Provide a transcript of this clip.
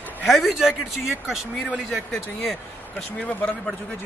Heavy jacket चाहिए, कश्मीर वाली जैकेटें चाहिए, कश्मीर में बर्फ भी पड़ चुकी है।